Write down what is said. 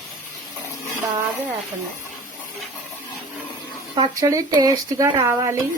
బాగా వేపండి. పచ్చడి టేస్ట్గా రావాలి.